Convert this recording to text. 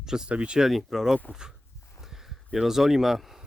Przedstawicieli, proroków. Jerozolima.